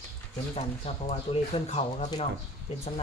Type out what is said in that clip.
เห็นกันครับเพราะว่าตัวเลขเพิ่นเขาครับพี่น้องเป็นสำนัก